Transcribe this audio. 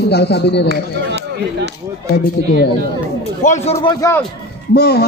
Daw sabi ni Rep. Committee ko. Ball, sure, ball, sure. Mo.